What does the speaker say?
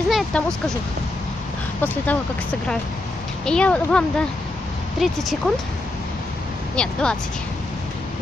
Знает, тому скажу. После того, как сыграю. И я вам до 30 секунд. Нет, 20.